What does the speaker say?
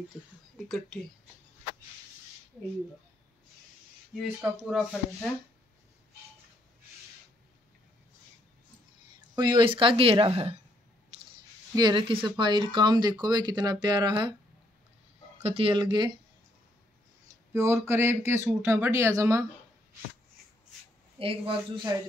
देखो इकट्ठे। यो इसका पूरा फ्रंट है और यो इसका घेरा है। घेरे की सफाई काम देखो वे कितना प्यारा है, कति अलगे। प्योर करेब के सूट हैं, बढ़िया जमा। एक बाजू साइड।